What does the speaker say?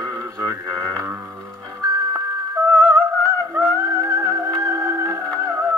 Again.